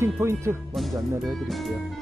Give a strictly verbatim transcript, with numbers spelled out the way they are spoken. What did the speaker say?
포인트 먼저 안내를 해드릴게요.